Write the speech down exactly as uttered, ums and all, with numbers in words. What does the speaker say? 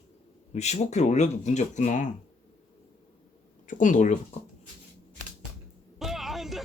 십오 킬로그램 올려도 문제 없구나. 조금 더 올려볼까?